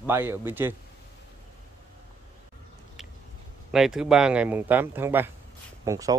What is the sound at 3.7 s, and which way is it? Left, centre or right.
Speech, centre.